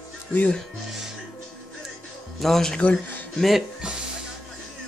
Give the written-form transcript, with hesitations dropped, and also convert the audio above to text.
Oui, ouais. Non, je rigole. Mais.